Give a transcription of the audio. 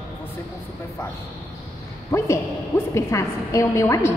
Você com o Superfácil. Pois é, o Superfácil é o meu amigo.